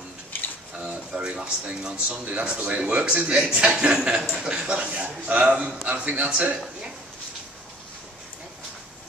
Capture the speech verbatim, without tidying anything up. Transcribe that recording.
Uh, very last thing on Sunday. That's the way it works, isn't it? Um, and I think that's it. Yeah.